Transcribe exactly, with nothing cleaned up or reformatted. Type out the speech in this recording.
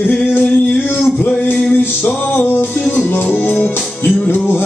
Then you play me soft and low. You know.